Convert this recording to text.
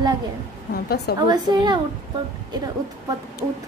ଲାଗେ। ହଁ ପା, ସବୁ। ଆଉ ସେଇଟା।